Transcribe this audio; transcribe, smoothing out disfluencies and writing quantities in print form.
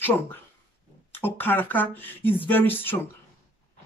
Strong. Okaraka is very strong.